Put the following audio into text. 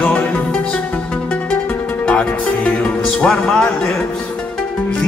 Noise. I can feel the sweat on my lips.